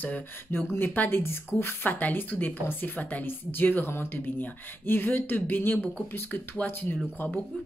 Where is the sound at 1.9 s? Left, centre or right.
Left.